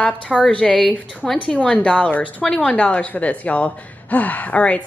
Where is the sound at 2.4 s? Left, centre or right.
Centre.